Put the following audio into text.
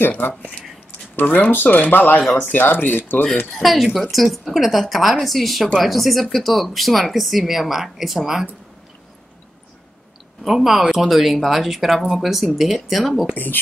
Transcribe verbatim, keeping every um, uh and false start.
O problema não sou eu, a embalagem, ela se abre toda. Rasgou tudo. Quando tá claro esse chocolate, não sei se é porque eu tô acostumada com esse meio amargo, esse amargo. Normal. Quando eu olhei a embalagem, eu esperava uma coisa assim, derretendo a boca.